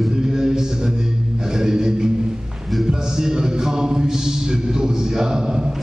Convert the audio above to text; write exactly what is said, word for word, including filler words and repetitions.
Privilège cette année académique de placer dans le campus de Tosia.